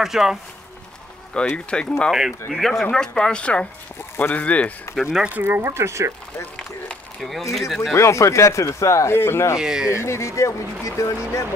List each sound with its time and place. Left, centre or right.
0.0 s speech: centre
1.3 s speech: centre
2.0 s speech: centre
5.3 s speech: right
5.7 s speech: right
7.2 s speech: centre
7.9 s speech: left
9.6 s speech: centre
9.8 s speech: left